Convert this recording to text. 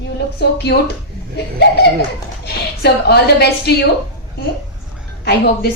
You look so cute. So all the best to you. I hope this.